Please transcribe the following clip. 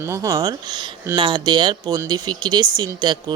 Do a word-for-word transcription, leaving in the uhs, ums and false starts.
মোহর না দেয়ার ফন্দি ফিকিরে চিন্তা।